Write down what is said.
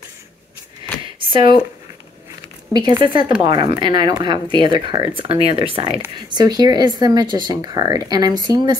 So because it's at the bottom and I don't have the other cards on the other side. So here is the Magician card, and I'm seeing the